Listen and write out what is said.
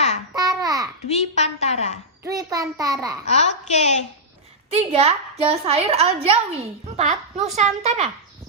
Tara. Dwi Pantara. Dwi Pantara. Oke. 3. Jalsair Aljawi. 4. Nusantara.